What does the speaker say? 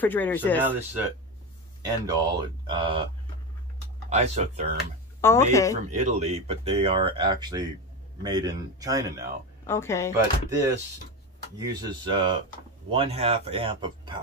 Refrigerator is this? Now this is an Endall isotherm, oh, okay. Made from Italy, but they are actually made in China now. Okay. But this uses 1/2 amp of